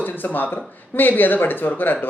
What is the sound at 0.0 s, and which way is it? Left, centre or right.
Speech, left.